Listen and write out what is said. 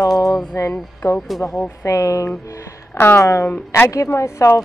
And go through the whole thing. I give myself